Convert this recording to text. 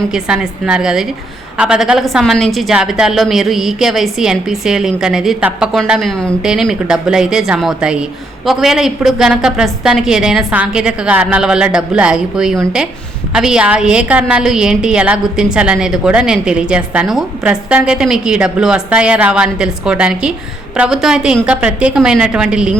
కిసాన్ ఇస్తున్నారు కదా, ఆ పథకాలకు సంబంధించి జాబితాల్లో మీరు eKYC NPCI link అనేది తప్పకుండా మేము ఉంటేనే మీకు డబ్బులు అయితే జమ అవుతాయి. ఒకవేళ ఇప్పుడు గనక ప్రస్తుతానికి ఏదైనా సాంకేతిక కారణాల వల్ల డబ్బులు ఆగిపోయి ఉంటే అవి ఏ కారణాలు ఏంటి, ఎలా గుర్తించాలనేది కూడా నేను తెలియజేస్తాను. ప్రస్తుతానికైతే మీకు ఈ డబ్బులు వస్తాయా రావా అని తెలుసుకోవడానికి ప్రభుత్వం అయితే ఇంకా ప్రత్యేకమైనటువంటి లింక్.